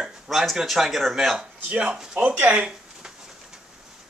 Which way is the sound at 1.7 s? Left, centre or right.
Right.